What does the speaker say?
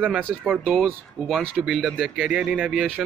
A message for those who wants to build up their career in aviation.